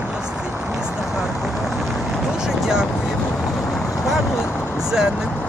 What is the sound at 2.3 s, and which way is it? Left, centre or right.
Speech, centre.